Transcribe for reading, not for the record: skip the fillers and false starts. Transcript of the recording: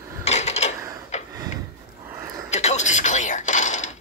The coast is clear.